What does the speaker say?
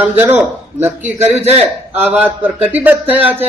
ગ્રામજનો નક્કી કર્યું છે, આ વાત પર કટિબદ્ધ થયા છે.